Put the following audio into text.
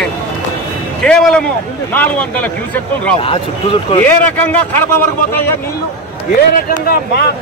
కేవలము 400 క్యూసెక్కులు రావు. ఏ రకంగా కడప వరకు పోతాయా నీళ్లు? ఏ రకంగా మా